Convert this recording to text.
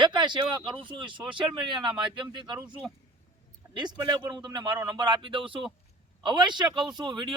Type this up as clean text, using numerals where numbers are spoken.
જે કાંઈ સેવા કરું છું એ સોશિયલ મીડિયાના માધ્યમથી કરું છું. ડિસ્પ્લે ઉપર હું તમને મારો નંબર આપી દઉં છું. અવશ્ય કહું છું, વિડીયો.